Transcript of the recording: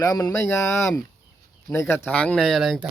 แล้วมันไม่งาม ในกระถางในอะไรต่าง